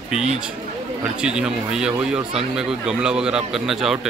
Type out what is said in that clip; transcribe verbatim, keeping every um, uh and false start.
बीज, हर चीज़ यहाँ मुहैया हुई। और संग में कोई गमला वगैरह आप करना चाहो।